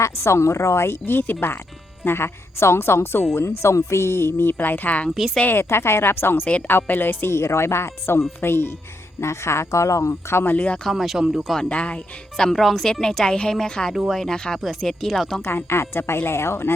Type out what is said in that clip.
220 บาทนะคะ 220 ส่งฟรี มีปลายทางพิเศษ ถ้าใครรับ 2 เซตเอาไปเลย 400 บาทส่งฟรีนะคะ ก็ลองเข้ามาเลือกเข้ามาชมดูก่อนได้ สำรองเซตในใจให้แม่ค้าด้วยนะคะเผื่อเซตที่เราต้องการอาจจะไปแล้วนะ